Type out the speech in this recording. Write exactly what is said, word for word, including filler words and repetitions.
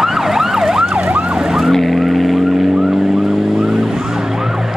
(no speech)